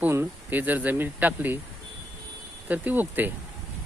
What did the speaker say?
ते जर जमिनीत टाकली तर ती उगते.